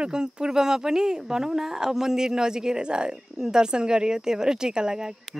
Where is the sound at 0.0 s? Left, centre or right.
Right.